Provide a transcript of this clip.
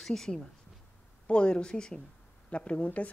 Poderosísima, poderosísima. La pregunta es